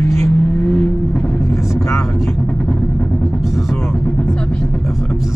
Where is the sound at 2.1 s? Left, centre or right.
Centre.